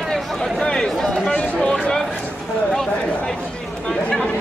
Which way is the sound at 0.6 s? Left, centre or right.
Centre.